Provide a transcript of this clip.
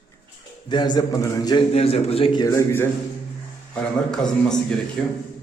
Derz yapmadan önce derz yapılacak yerler güzel aralar kazınması gerekiyor.